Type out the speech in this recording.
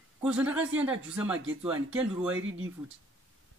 Ko zvandakasiya ndajusa magetsi wani, kenduru wairidii futi?